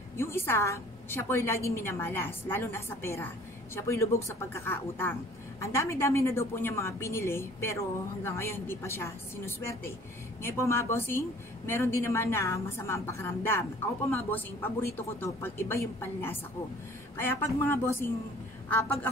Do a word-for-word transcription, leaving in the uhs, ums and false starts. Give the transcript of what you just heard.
Yung isa, siya po'y laging minamalas, lalo na sa pera. Siya po'y lubog sa pagkakautang. Ang dami-dami na daw po niya mga binili, pero hanggang ngayon hindi pa siya sinuswerte. Ngayon po mga bossing, meron din naman na masama ang pakiramdam. Ako po mga bossing, paborito ko to pag iba yung panlasa ko. Kaya pag mga bossing, uh, pag